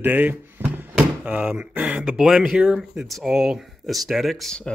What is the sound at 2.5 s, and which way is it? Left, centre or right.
Speech, right.